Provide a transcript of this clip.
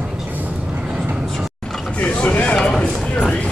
Okay, so now, in theory.